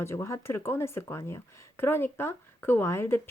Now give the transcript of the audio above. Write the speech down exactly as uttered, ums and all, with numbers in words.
가지고 하트를 꺼냈을 거 아니에요. 그러니까 그 wild.